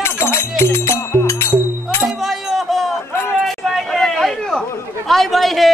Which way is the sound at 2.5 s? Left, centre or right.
Centre.